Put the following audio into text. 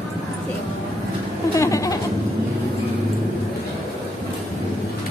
Sí.